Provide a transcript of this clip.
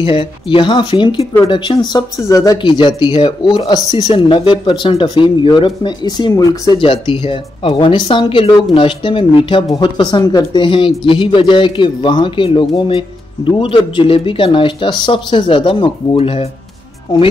है। यहाँ अफीम की प्रोडक्शन सबसे ज़्यादा की जाती है और 80 से 90% अफीम यूरोप में इसी मुल्क से जाती है। अफ़गानिस्तान के लोग नाश्ते में मीठा बहुत पसंद करते हैं। यही वजह है कि वहाँ के लोगों में दूध और जलेबी का नाश्ता सबसे ज़्यादा मकबूल है। उम्मीद।